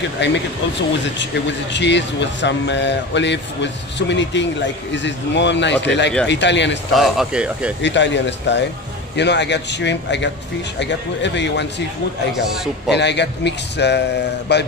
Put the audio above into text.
I make it also with the cheese, with some olive, with so many things. Like it is more nice, like Italian style. Oh, okay. Italian style. You know, I got shrimp, I got fish, I got whatever you want, seafood, I got it. Super. And I got mixed barbecue.